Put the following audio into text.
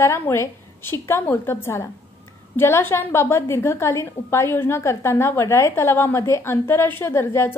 करारामुळे शिक्कामोर्तब झाला. जलाशयांबाबत दीर्घकालीन उपाययोजना करताना वडाळे तलावामध्ये आंतरराष्ट्रीय दर्जाचं.